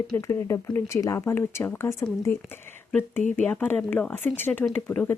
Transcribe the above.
పెట్టినటువంటి డబ్బు నుంచి లాభాలు వచ్చే అవకాశం ఉంది. వృత్తి వ్యాపారంలో ఆశించినటువంటి పురోగతి.